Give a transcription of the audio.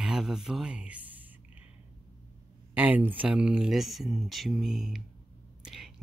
Have a voice, and some listen to me.